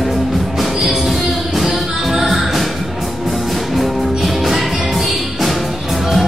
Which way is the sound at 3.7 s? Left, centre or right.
Centre.